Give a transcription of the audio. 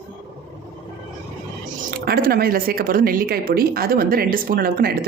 அடுத்து நம்ம இதில் சேர்க்க போகிறது நெல்லிக்காய் பொடி. அது வந்து 2 ஸ்பூன் அளவுக்கு நான் எடுத்து.